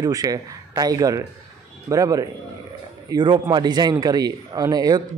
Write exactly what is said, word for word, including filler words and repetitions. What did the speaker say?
છે ટાઈગર, બરાબર, યુરોપમાં ડિઝાઇન કરી અને એક.